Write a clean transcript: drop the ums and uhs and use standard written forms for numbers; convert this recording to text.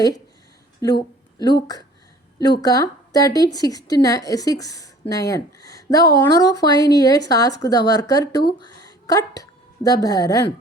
Luke 13:6-9. The owner of vineyards asked the worker to cut the barren.